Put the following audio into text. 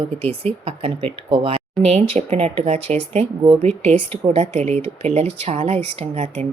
తీసి పక్కన పెట్టుకోవాలి. నేను చెప్పినట్టుగా చేస్తే గోబీ టేస్ట్ కూడా తెలియదు, పిల్లలు చాలా ఇష్టంగా తింటారు.